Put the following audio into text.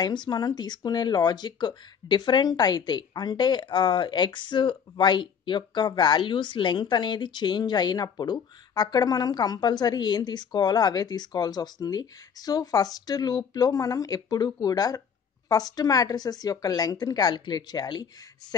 Times మనం తీసుకునే logic different అయితే, అంటే ఎక్స్, why యొక్క వాల్యూస్ లెంగ్త్ అనేది చేంజ్ అయినప్పుడు అక్కడ మనం కంపల్సరీ ఏం తీసుకోవాలో అవే తీసుకోవాల్సి వస్తుంది. సో ఫస్ట్ లూప్లో మనం ఎప్పుడూ కూడా ఫస్ట్ మ్యాట్రిసెస్ యొక్క లెంగ్త్ని క్యాలిక్యులేట్ చేయాలి.